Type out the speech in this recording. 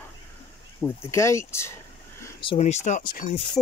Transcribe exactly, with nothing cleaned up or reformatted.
With the gate. So when he starts coming forward,